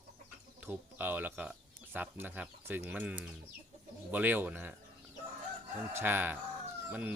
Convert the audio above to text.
ทุบเอาแล้วก็สับนะครับ ซึ่งมัน บ่เร็วนะฮะ มันช้า มัน